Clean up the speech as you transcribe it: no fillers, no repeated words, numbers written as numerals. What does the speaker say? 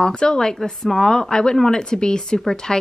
I still like the small. I wouldn't want it to be super tight.